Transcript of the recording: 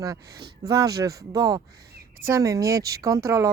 Warzyw, bo chcemy mieć kontrolowane.